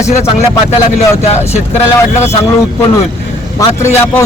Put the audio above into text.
चांगल्या पात्या लागल्या होत्या, शेतकऱ्याला वाटलं का चांगलं उत्पन्न होईल, मात्र या पाऊस.